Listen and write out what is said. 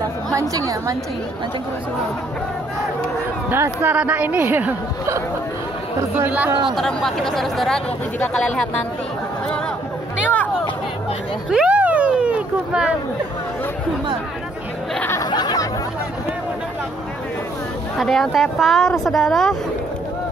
Mancing ya, mancing kerusuhan. Dasar anak ini. Inilah kekotoran muka kita saudara-saudara, jika kalian lihat nanti. Dewa. Wih, kuman. Kuman. Ada yang tepar, saudara.